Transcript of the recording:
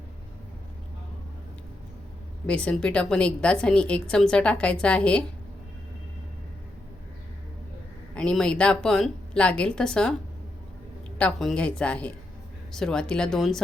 बेसन पीठ आपण एकदाच आणि एक चमचा टाकायचा आहे आणि मैदा आपण लागेल तसं टाकून घ्यायचा आहे. सुरुवातीला 2